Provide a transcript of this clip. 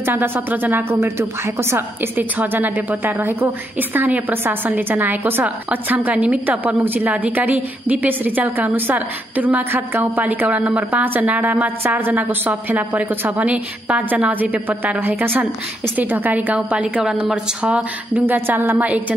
जाँदा 17 जनाको मृत्यु भएको छ। यस्तै 6 जना बेपत्ता रहेको स्थानीय प्रशासनले जनाएको छ। अछामका निमित्त प्रमुख जिल्ला अधिकारी दिपेश रिजालका अनुसार तुर्माखात गाउँपालिका वडा नम्बर 5 नाडामा 4 जनाको शव फेला परेको छ भने 5 जना अझै बेपत्ता रहेका छन्। यस्तै ढकारी गाउँपालिका वडा नम्बर 6 डुङ्गा चाल्नामा 1 जना।